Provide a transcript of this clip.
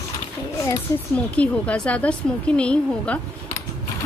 ऐसे स्मोकी होगा, ज़्यादा स्मोकी नहीं होगा।